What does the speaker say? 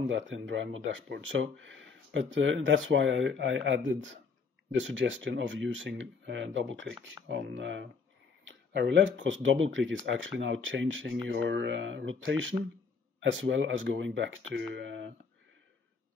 That in DriveMod dashboard. So, but that's why I added the suggestion of using double click on arrow left, because double click is actually now changing your rotation as well as going back to